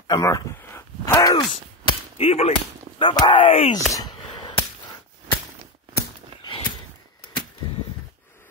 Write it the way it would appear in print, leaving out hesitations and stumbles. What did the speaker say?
Ever has evilly devised.